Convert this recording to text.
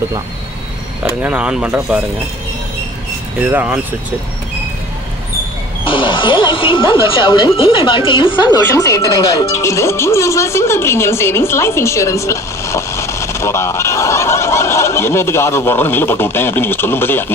கொடுக்கலாம். பாருங்கள், நான் ஆன் பண்ணுறேன் பாருங்கள். இதுதான் ஆன் சுவிட்சு. LIC தன்வர்ஷாவுடன் உங்கள் வாழ்க்கையில் சந்தோஷம் சேர்த்திடுங்கள். இது individual single premium savings life insurance. என்னத்துக்கு ஆர்டர் போடுறேன்னு மேல போட்டு விட்டேன் அப்படின்னு நீங்க சொல்லும்போதே.